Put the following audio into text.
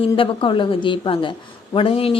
இந்த பக்கம் உள்ளவங்க ஜெயிப்பாங்க. உடனே.